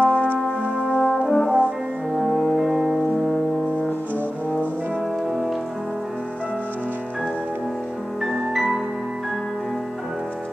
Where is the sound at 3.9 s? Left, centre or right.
Left.